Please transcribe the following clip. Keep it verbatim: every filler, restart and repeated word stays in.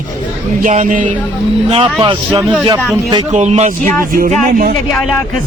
Yani ne yaparsanız yapın pek olmaz gibi Siyasi diyorum ama tercihle bir alakası.